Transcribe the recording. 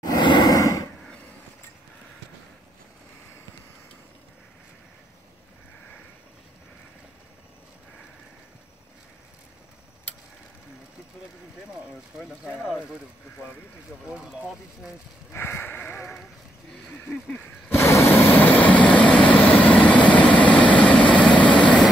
Jetzt sieht wieder ein bisschen schöner aus. Vorhin, das war ja alles. Das war ja wirklich. Großes Partyzelt.